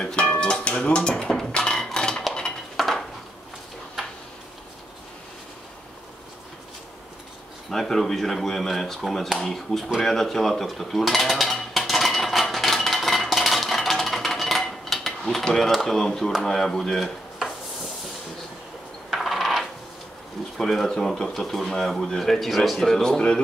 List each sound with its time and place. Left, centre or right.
0.0 s music: centre
2.0 s a sound: centre
2.8 s a sound: centre
7.7 s speech: centre
10.0 s dishes: centre
15.7 s speech: centre
19.0 s coin: centre
20.5 s speech: centre